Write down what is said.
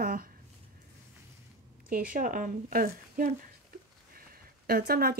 Ces soj, yog txoj no.